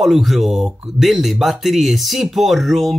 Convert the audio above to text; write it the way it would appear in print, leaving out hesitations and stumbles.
L'involucro delle batterie si può rompere.